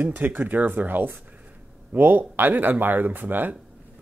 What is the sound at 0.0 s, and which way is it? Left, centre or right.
A man's voice, right.